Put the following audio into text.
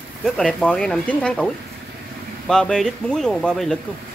Rất là đẹp, bò ngay nằm 9 tháng tuổi. Ba bê đít muối luôn, ba bê lực luôn.